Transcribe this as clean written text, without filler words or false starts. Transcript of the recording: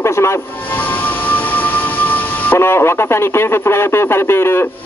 こします。この若狭に建設が予定されている。